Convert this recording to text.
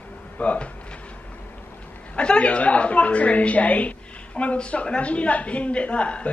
But I feel like it's quite a flattering shape. Oh my god, stop. Imagine you like pinned it there.